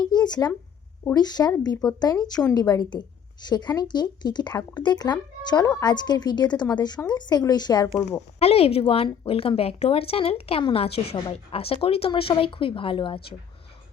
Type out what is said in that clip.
গিয়েছিলাম উড়িষ্যার বিপত্তারিণী চণ্ডীবাড়িতে। সেখানে গিয়ে কী কী ঠাকুর দেখলাম, চলো আজকের ভিডিওতে তোমাদের সঙ্গে সেগুলোই শেয়ার করব। Hello everyone, welcome back to our channel. কেমন আছো সবাই? আশা করি তোমরা সবাই খুবই ভালো আছো।